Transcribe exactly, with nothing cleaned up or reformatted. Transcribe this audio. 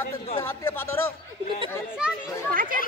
দুই হাত দিয়ে পা ধরো।